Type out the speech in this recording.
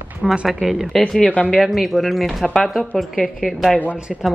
Más aquello. He decidido cambiarme y ponerme zapatos porque es que da igual si estamos